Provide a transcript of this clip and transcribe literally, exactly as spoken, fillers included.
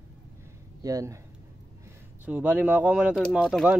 Yan. So bali makakuha mo lang ito mga katunggawan.